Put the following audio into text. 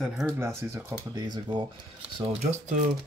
And her glasses a couple days ago. So just to